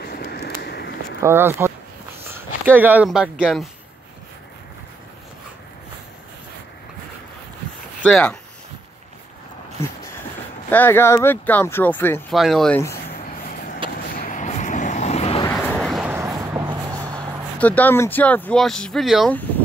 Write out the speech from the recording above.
Okay, guys, I'm back again. So yeah. Hey, I got a Vidcom trophy, finally. The Diamond Tiara, if you watch this video.